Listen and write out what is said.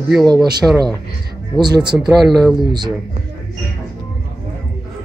Белого шара возле центральной лузы.